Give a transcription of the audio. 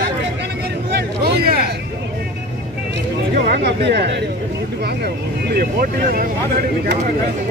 வாங்க, அப்படியே வாங்க, போட்டி.